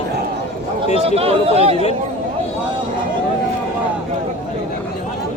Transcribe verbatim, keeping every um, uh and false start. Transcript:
পেজটি ফলো করে দিবেন।